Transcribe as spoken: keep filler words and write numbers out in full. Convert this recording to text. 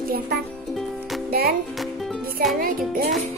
Kelihatan. Dan di sana juga.